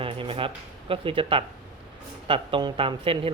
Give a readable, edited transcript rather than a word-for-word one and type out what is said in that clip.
เห็นไหมครับ ก็คือจะตัดตรงตามเส้นที่